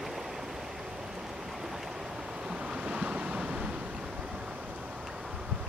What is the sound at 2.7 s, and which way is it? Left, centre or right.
Waves, right.